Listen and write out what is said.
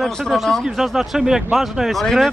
Przede wszystkim zaznaczymy, jak ważna jest krew.